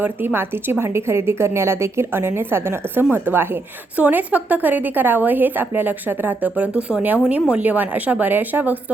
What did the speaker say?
वरती मातीची भांडी खरेदी करण्याला देखील अनन्यसाधारण असं महत्त्व आहे. सोनेच फक्त खरेदी करावं हेच आपल्या लक्षात राहतं, परंतु सोन्याहूनही मौल्यवान अशा बऱ्याचशा वस्तू.